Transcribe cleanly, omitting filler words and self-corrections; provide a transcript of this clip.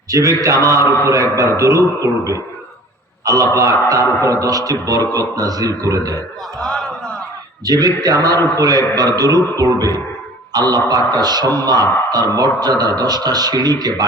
যে ব্যক্তি আমার উপরে একবার দরুদ পড়বে, আল্লাহ পাক তার উপরে 10টি বরকত নাজিল করে দেয়। যে ব্যক্তি আমার উপরে একবার দরুদ পড়বে, আল্লাহ পাক তার সম্মান, তার মর্যাদার 10টা সিঁড়িকে।